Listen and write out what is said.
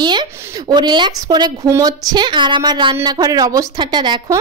ও relax করে ঘুমোচ্ছে। আর আমার রান্নাঘরের অবস্থাটা দেখো।